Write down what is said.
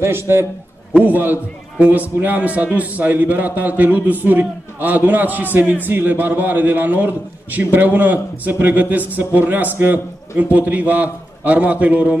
Vește. Uvald, cum vă spuneam, s-a dus, s-a eliberat alte ludusuri, a adunat și semințiile barbare de la nord și împreună se pregătesc să pornească împotriva armatelor române.